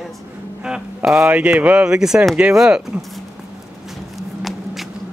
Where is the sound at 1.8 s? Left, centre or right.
Centre.